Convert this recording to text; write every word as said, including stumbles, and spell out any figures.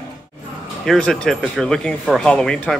Here's a tip if you're looking for Halloween time.